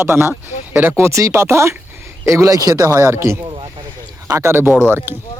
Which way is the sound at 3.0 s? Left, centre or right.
Right.